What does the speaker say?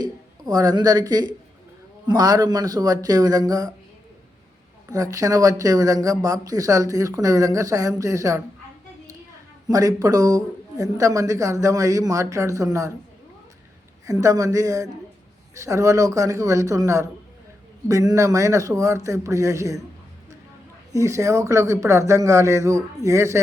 వారందరికీ మారు మనసు వచ్చే విధంగా, రక్షణ వచ్చే విధంగా, బాప్తీసాలు తీసుకునే విధంగా సాయం చేశాడు. మరి ఇప్పుడు ఎంతమందికి అర్థమయ్యి మాట్లాడుతున్నారు? ఎంతమంది సర్వలోకానికి వెళ్తున్నారు? భిన్నమైన సువార్త ఇప్పుడు చేసేది. ఈ సేవకులకు ఇప్పుడు అర్థం కాలేదు. ఏ.